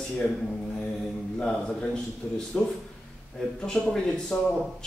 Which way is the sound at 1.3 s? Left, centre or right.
Centre.